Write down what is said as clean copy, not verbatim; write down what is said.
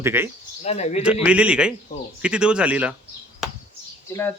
ते काही? नाही नाही, वेलेली. वेलेली काही? हो. किती दिवस झाली हिला? तिला.